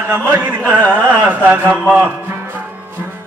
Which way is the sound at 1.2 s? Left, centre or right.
Right.